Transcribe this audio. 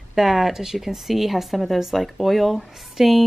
that, as you can see, has some of those like oil stains.